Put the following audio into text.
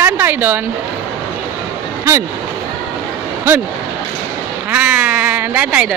Daan tayo doon. Han. Han. Han. Daan tayo doon.